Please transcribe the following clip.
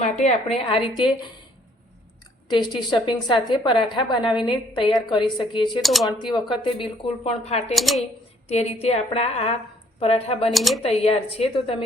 માટે આપણે આ રીતે ટેસ્ટી સ્ટફિંગ સાથે પરાઠા બનાવીને તૈયાર કરી શકીએ છીએ. તો વણતી વખતે બિલકુલ પણ ફાટે નહીં તે રીતે આપણા આ પરાઠા બનીને તૈયાર છે. તો તમે